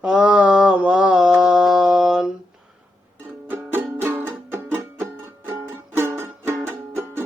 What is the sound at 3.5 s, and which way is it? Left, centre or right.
Music, right.